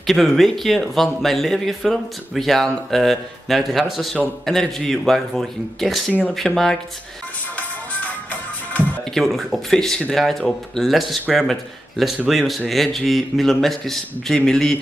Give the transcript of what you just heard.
Ik heb een weekje van mijn leven gefilmd. We gaan naar het radiostation Energy, waarvoor ik een kerstsingle heb gemaakt. Ik heb ook nog op feestjes gedraaid op Leicester Square met Lester Williams, Reggie, Milo Meskens, Jamie Lee.